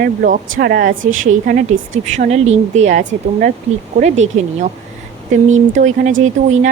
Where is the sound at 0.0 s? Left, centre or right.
Right.